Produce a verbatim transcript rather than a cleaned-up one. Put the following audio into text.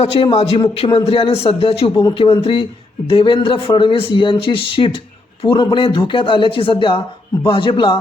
चे माजी मुख्यमंत्री आणि सध्याचे उपमुख्यमंत्री देवेंद्र फडणवीस यांची सीट पूर्णपणे धोक्यात आल्याची सध्या भाजपला.